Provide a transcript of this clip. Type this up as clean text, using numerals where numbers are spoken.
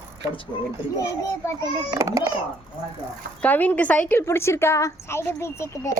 படிச்சுக்கோ, ஒரு படி. கவினுக்கு சைக்கிள் பிடிச்சிருக்கா? சைடு பீச்சுக்குது.